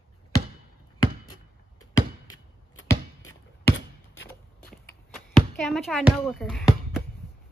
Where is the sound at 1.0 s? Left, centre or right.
Left.